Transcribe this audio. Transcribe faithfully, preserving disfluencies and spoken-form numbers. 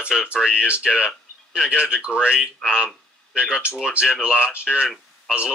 For three years, get a you know get a degree. Um, then got towards the end of last year, and I was a little.